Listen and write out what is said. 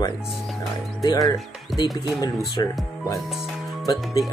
Once. Okay? They became a loser once, but they